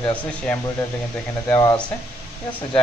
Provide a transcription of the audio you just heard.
আছে, সেই এমব্রয়ডারিটা কিন্তু এখানে দেওয়া আছে, ঠিক আছে।